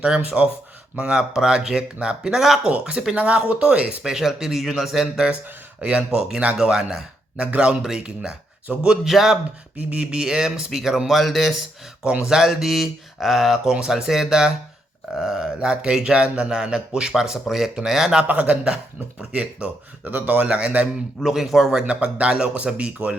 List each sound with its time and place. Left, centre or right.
0.0 s speech: right
2.6 s speech: right
7.8 s speech: centre
9.0 s speech: centre
9.7 s speech: right; by 15.7 s centre
15.7 s speech: centre
18.3 s speech: right
20.2 s speech: right
21.2 s speech: centre
21.8 s speech: right